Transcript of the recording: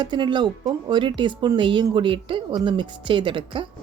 അതിനുള്ള ഉപ്പും 1 ടീസ്പൂൺ നെയ്യും കൂടിയിട്ട് ഒന്ന് മിക്സ് ചെയ്തെടുക്കുക.